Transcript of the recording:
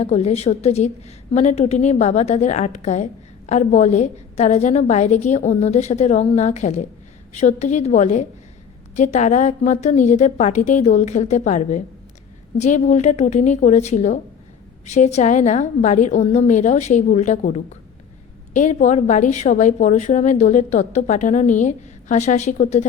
করলে সত্যজিৎ মানে টুটিনির বাবা তাদের আটকায় আর বলে তারা যেন বাইরে গিয়ে অন্যদের সাথে রং না খেলে। সত্যজিৎ বলে যে তারা একমাত্র নিজেদের পার্টিতেই দোল খেলতে পারবে। যে ভুলটা টুটিনি করেছিল সে চায় না বাড়ির অন্য মেয়েরাও সেই ভুলটা করুক। এরপর বাড়ির সবাই পরশুরামের দোলের তত্ত্ব পাঠানো নিয়ে হাসাহাসি করতে থাকে।